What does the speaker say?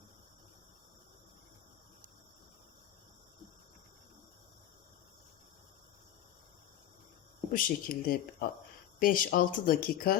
Bu şekilde 5-6 dakika.